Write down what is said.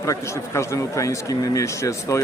Praktycznie w każdym ukraińskim mieście stoją.